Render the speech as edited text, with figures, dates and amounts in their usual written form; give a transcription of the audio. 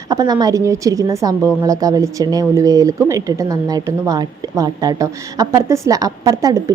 അപ്പം നമ്മൾ അരിഞ്ഞു വെച്ചിരിക്കുന്ന സംഭവങ്ങളൊക്കെ വെളിച്ചെണ്ണ ഉലുവയിലേക്കും ഇട്ടിട്ട് നന്നായിട്ടൊന്ന് വാട്ടാട്ടോ. അപ്പുറത്തെ അടുപ്പിൽ.